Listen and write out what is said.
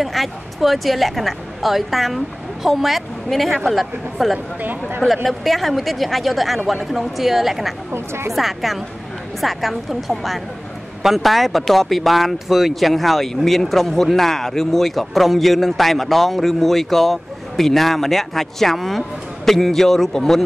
យើងអាចធ្វើជាលក្ខណៈតាម homemade មានន័យថាផលិតនៅផ្ទះ ហើយមួយទៀតយើងអាចយកទៅអនុវត្តនៅក្នុងជាលក្ខណៈឧស្សាហកម្មធុនធំបាន។ ប៉ុន្តែបន្ទាប់ពីបានធ្វើអញ្ចឹងហើយ មានក្រុមហ៊ុនណាឬមួយក៏ក្រុមយើងនឹងតែម្ដង ឬមួយក៏ពីណាម្នាក់ថាចាំទិញយករូបមន្ត?